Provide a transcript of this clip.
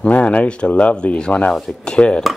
Man, I used to love these when I was a kid.